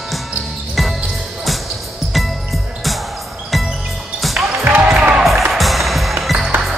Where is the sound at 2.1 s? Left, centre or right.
Centre.